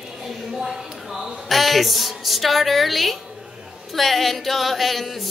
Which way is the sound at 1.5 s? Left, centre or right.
Centre.